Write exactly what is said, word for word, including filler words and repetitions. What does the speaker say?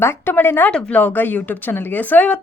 Back to Malenadu vlog YouTube ಚಾನಲ್ಗೆ. So ಇವತ್ತು.